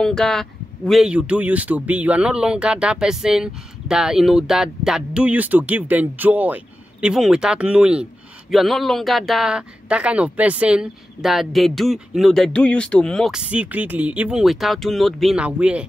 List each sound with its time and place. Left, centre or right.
0.0 s a man's voice: centre